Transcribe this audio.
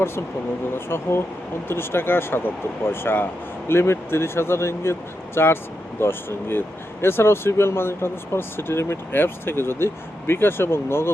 প্রণোদনা সহ 29 টাকা 77 পয়সা। Limit 30,000 ringgit, charge 10 ringgit. এছাড়াও CBL money transfer, city remit apps থেকে যদি বিকাশ এবং নগদ।